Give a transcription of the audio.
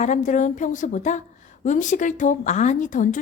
사람들은 평소보다 음식을 더 많이 던져.